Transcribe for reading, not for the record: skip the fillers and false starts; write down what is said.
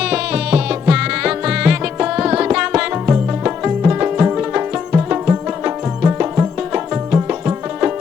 দামান গো দামান।